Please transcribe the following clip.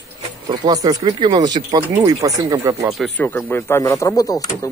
Фторпластовые скребки у нас, значит, по дну и по стенкам котла. То есть все, как бы таймер отработал, все как